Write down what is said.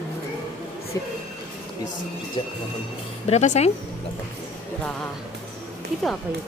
Sip. Pizza 80. Berapa sayang? 80. Murah. Itu apa itu?